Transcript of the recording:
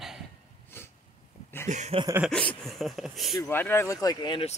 Dude, why did I look like Anderson?